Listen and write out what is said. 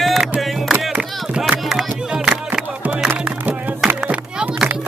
Eu tenho medo, de homem casado apanhar de manhã cedo.